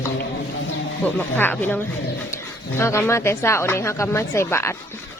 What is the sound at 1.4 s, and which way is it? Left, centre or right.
Speech, centre.